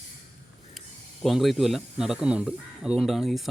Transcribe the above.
കോൺക്രീറ്റും എല്ലാം നടക്കുന്നുണ്ട്. അതുകൊണ്ടാണ് ഈ